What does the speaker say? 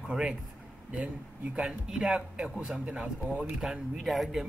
Correct, then you can either echo something else or we can redirect them.